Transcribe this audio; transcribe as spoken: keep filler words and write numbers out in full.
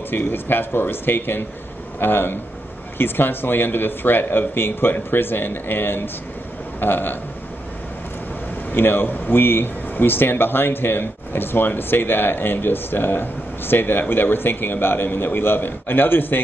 To his passport was taken. Um, he's constantly under the threat of being put in prison, and uh, you know, we we stand behind him. I just wanted to say that and just uh, say that that we're thinking about him and that we love him. Another thing.